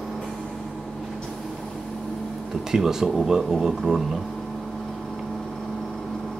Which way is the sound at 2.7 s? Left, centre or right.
Centre.